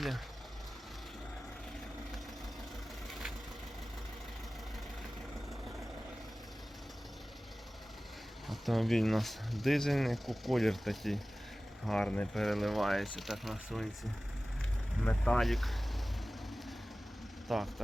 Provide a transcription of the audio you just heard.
Автомобіль у нас дизельний, колір такий гарний, переливається так на сонці. Металік. Так.